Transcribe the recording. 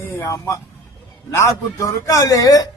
అమ్మ నాకు దొరకాలి.